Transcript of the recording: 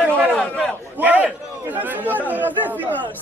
Espera, espera. ¿Qué? Que están sumando las décimas.